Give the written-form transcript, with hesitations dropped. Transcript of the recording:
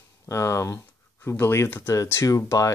who believed that the two